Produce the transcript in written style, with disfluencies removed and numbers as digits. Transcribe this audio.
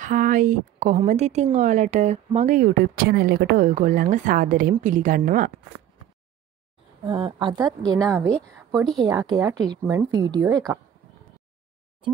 Hi, කොහොමද ඉතින් ඔයාලට මගේ YouTube channel එකට ඔයගොල්ලන්ව සාදරයෙන් පිළිගන්නවා. අදත් ගෙනාවේ පොඩි hair care treatment video එකක්. ඉතින්.